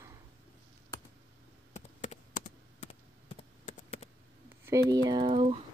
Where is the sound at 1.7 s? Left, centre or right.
Left.